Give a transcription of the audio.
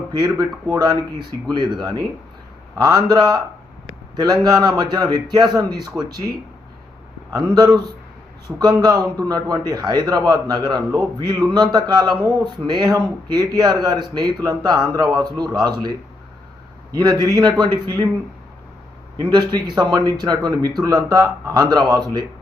పేరు పెట్టుకోవడానికి సిగ్గులేదు. కానీ ఆంధ్ర తెలంగాణ మధ్యన వ్యత్యాసం తీసుకొచ్చి అందరూ సుఖంగా ఉంటున్నటువంటి హైదరాబాద్ నగరంలో వీళ్ళున్నంత కాలము స్నేహం, కేటీఆర్ గారి స్నేహితులంతా ఆంధ్రవాసులు, రాజులే. ఈయన తిరిగినటువంటి ఫిలిం ఇండస్ట్రీకి సంబంధించినటువంటి మిత్రులంతా ఆంధ్రవాసులే.